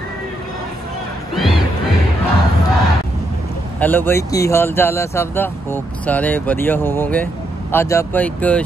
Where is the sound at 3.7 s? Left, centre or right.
Centre.